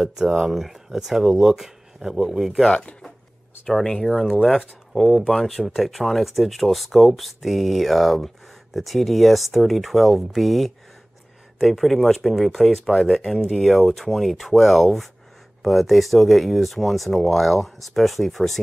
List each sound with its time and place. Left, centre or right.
0.0 s speech: centre
2.7 s speech: left
3.6 s speech: centre